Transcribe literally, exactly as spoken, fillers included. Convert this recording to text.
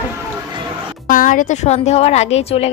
মা আরে তো সন্ধে হওয়ার আগেই চলে।